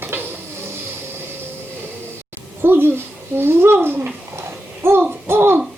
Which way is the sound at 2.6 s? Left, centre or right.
Right.